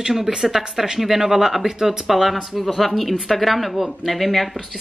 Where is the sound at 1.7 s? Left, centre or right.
Right.